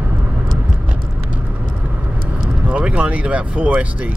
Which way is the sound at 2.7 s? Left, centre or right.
Right.